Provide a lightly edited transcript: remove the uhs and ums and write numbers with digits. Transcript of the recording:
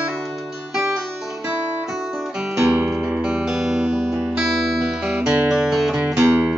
(no speech)